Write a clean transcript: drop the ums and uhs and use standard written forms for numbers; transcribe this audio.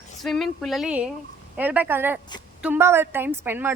Swimming ಪೂಲಲ್ಲಿ ಹೇಳ್ಬೇಕಂದ್ರೆ ತುಂಬ time spend.